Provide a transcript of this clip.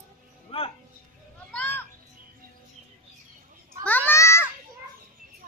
Mama.